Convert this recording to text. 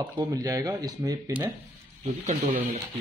आपको मिल जाएगा। इसमें ये पिन है जो कि कंट्रोलर में लगती है।